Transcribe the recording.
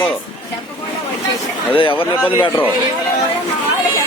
చెప్పకుండా వచ్చేసాం. అదే ఎవరిని ఇబ్బంది పెట్టరు. మా వాళ్ళకి.